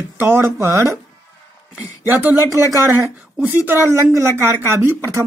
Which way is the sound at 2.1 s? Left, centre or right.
Right.